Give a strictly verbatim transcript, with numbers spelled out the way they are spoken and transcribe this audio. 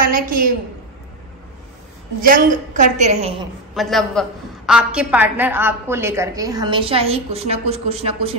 ना कि जंग करते रहे हैं, मतलब आपके पार्टनर आपको लेकर के हमेशा ही कुछ ना कुछ कुछ ना कुछ।